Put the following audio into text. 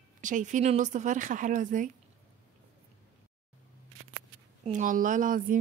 شايفين النص فرخة حلوة إزاي؟ والله العظيم.